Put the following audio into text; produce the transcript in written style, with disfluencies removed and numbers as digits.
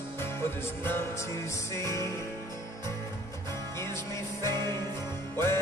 Where there's none to see. Gives me faith.